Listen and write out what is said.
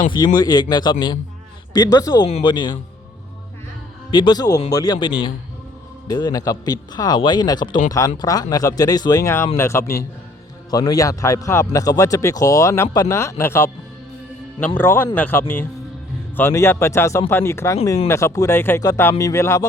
ฝีมือเอกนะครับนี่ ปิดเบิดสุองค์บ่เนี่ย ปิดเบิดสุองค์บ่เลี่ยงไปนี่ เด้อนะครับ ปิดผ้าไว้นะครับ ตรงฐานพระนะครับ จะได้สวยงามนะครับนี่ ขออนุญาตถ่ายภาพนะครับ ว่าจะไปขอน้ำปานะนะครับ น้ำร้อนนะครับนี่ ขออนุญาตประชาสัมพันธ์อีกครั้งหนึ่งนะครับ ผู้ใดใครก็ตามมีเวลา